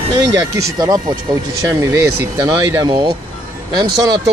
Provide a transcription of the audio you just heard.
Na mindjárt kisüt a napocska, úgyhogy semmi vész itt, na ide mó. Nem szanató.